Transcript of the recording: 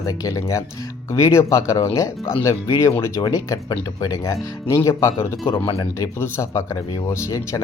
கேளுங்க. வீடியோ பார்க்குறவங்க அந்த வீடியோ முடிஞ்ச உடனே கட் பண்ணிட்டு போயிடுங்க. நீங்கள் பார்க்குறதுக்கு ரொம்ப நன்றி. புதுசாக பார்க்குற வியூவர்ஸ் என் சேனல்.